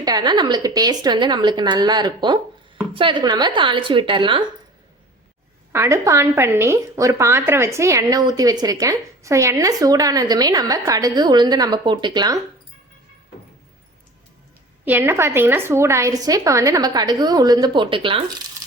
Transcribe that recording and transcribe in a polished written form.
விட்டால் தான் நம்மளுக்கு டேஸ்ட் வந்து நம்மளுக்கு நல்லா இருக்கும். ஸோ அதுக்கு நம்ம தாளித்து விட்டுடலாம். அடுப்பு ஆன் பண்ணி ஒரு பாத்திரம் வச்சு எண்ணெய் ஊற்றி வச்சுருக்கேன். ஸோ எண்ணெய் சூடானதுமே நம்ம கடுகு உளுந்து நம்ம போட்டுக்கலாம். எண்ணெய் பார்த்தீங்கன்னா சூடாயிருச்சு. இப்போ வந்து நம்ம கடுகு உளுந்து போட்டுக்கலாம்.